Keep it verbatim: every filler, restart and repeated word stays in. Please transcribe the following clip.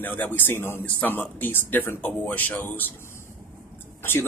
Know, that we've seen on some of these different award shows. She